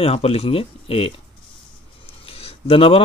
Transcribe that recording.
यहाँ पर लिखेंगे A। The number